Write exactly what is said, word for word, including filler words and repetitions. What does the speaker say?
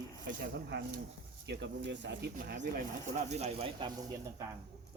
ประชาสัมพันธ์เกี่ยวกับโรงเรียนสาธิตมหาวิทยาลัยมหาโคราชวิทยาลัยไว้ตามโรงเรียนต่างๆ